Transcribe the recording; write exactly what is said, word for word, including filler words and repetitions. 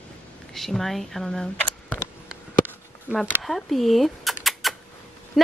She might, I don't know. My puppy.